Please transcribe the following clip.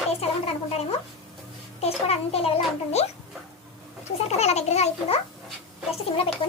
Taste ఎలా ఉంటుంది అనుకుంటారేమో, టేస్ట్ కూడా అంతే లెవెల్లో ఉంటుంది. చూసారు కదా ఎలా దగ్గరగా అవుతుందో. జస్ట్ సిమ్లో పెట్టుకొని.